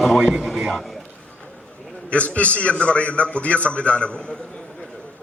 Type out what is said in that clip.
പോയിരിക്കുകയാണ്. SPC എന്ന് പറയുന്ന പുതിയ സംവിധാനവും.